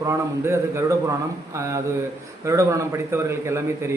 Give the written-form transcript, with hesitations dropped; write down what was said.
புராணம் உண்டு. அது கருட புராணம். அது கருட புராணம் படித்தவர்களுக்கு எல்லாமே தெரியும்.